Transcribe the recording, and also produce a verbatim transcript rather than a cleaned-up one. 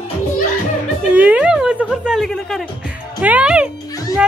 Ye, o'zi xursandligini qarang. Hey!